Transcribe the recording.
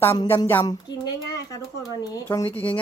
ตำยำยำ กินง่ายๆค่ะทุกคนวันนี้ ช่วงนี้กินง่ายๆ